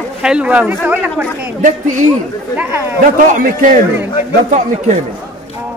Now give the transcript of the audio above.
حلو قوي. لسه أقول لك وريهاني. ده التقيل. ده طقم كامل، ده طقم كامل.